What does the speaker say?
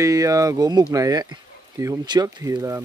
Cây gỗ mục này ấy thì hôm trước thì là.